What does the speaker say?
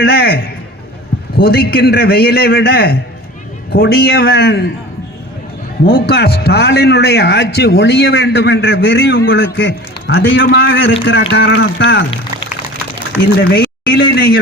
விட, கொதிக்கின்ற வெயிலை விட கொடியவன் மு.க. ஸ்டாலினுடைய ஆட்சி ஒழிய வேண்டும் என்ற வெறி உங்களுக்கு அதிகமாக இருக்கிற காரணத்தால் இந்த வெயிலை நீங்கள்.